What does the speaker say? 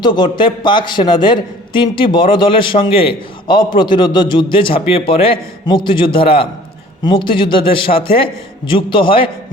করতে পাক সেনাদের তিনটি বড় দলের সঙ্গে অপ্রতিরোধ্য যুদ্ধে ঝাঁপিয়ে পড়ে মুক্তিযোদ্ধারা। মুক্তিযোদ্ধাদের সাথে যুক্ত হয়।